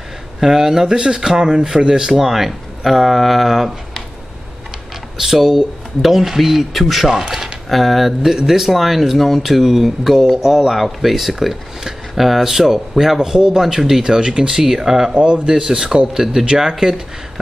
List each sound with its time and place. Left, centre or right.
0.4 s speech: centre
2.2 s speech: centre
5.1 s speech: centre
7.1 s speech: centre
7.7 s speech: centre
8.5 s speech: centre
8.7 s speech: centre
10.8 s speech: centre
13.2 s speech: right
14.5 s speech: centre